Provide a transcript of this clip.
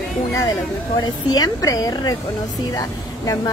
Una de las mejores, siempre es reconocida la